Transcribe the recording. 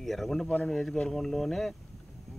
ఎర్రగొండపాలెం నియోజకవర్గంలోనే.